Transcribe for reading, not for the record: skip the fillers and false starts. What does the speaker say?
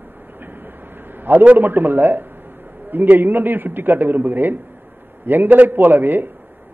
அதோடு மட்டுமல்ல, இங்கே இன்னொன்றையும் சுட்டிக்காட்ட விரும்புகிறேன். எங்களைப் போலவே